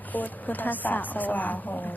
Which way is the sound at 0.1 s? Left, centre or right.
Left.